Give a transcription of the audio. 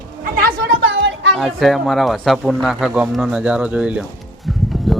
આ છે અમારા વસાપુરના આખા ગામનો નજારો, જોઈ લો. જો.